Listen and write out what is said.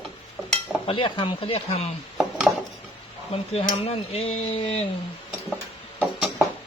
เขาเรียกฮัมเขาเรียกฮัม มันคือฮัมนั่นเอง